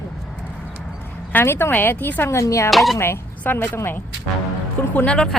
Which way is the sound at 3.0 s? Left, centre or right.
Left.